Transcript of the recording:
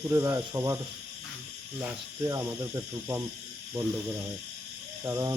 সবার লাস্টে আমাদের পেট্রোল পাম্প বন্ধ করা হয়, কারণ।